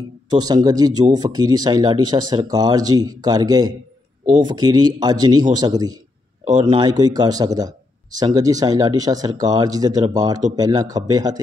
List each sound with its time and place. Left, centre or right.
0.3 s speech: centre